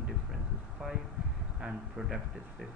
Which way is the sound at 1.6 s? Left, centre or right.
Centre.